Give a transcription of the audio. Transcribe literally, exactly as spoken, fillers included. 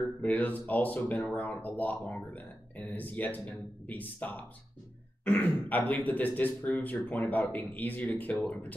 But it has also been around a lot longer than it, and it has yet to been, be stopped. I believe that this disproves your point about it being easier to kill and protect.